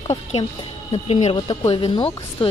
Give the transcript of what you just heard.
Например, вот такой венок стоит.